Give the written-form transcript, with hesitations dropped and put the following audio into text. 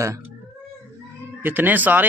इतने सारे।